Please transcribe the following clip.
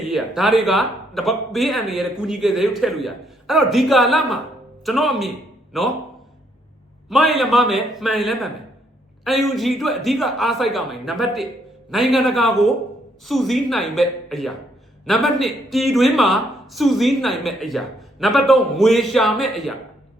ရေးဒါတွေကတပတ်ဘေးအန္တရာယ်ကူညီကယ်ဆယ်ရေးထည့်လို့ရတယ်အဲ့တော့ဒီကာလမှာကျွန်တော်အမြင်နော်မှားရင်လည်းမှားမယ်မှန်ရင်လည်းမှန်မယ်။ NUG အတွက်အဓိကအားစိုက်ကမယ်နံပါတ်1နိုင်ငံတကာကိုစုစည်းနိုင်မဲ့အရာနံပါတ်2ပြည်တွင်းမှာစုစည်းနိုင်မဲ့အရာနံပါတ်3ငွေရှာမဲ့အရာ။